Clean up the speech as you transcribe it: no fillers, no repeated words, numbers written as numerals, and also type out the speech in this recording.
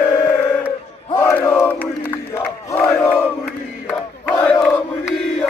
Hayo muria, hayo muria, hayo muria.